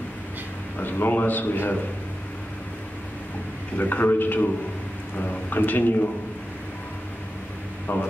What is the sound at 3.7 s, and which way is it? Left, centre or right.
A man's voice, left.